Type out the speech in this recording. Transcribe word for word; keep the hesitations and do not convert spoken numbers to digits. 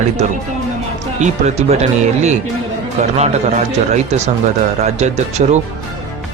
ಮಾಡಿದರು. ಈ ಪ್ರತಿಭಟನೆಯಲ್ಲಿ ಕರ್ನಾಟಕ ರಾಜ್ಯ ರೈತ ಸಂಘದ ರಾಜ್ಯಾಧ್ಯಕ್ಷರು.